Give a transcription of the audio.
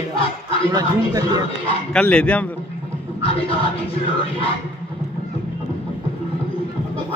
थोड़ा जूम कर लिया। कर लेते हैं हम।